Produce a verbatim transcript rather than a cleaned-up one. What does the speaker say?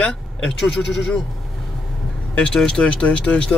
Çû çû çû çû çû. Eşte eşte eşte eşte eşte.